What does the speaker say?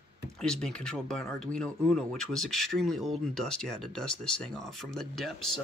It is being controlled by an Arduino Uno, which was extremely old and dusty. I had to dust this thing off from the depths